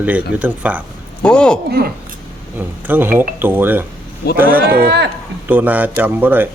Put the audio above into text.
เลขอยู่เทิงฟ้า โอ้ ทั้งหกตัวเลย แต่ว่าตัวหน้าจำบ่ได้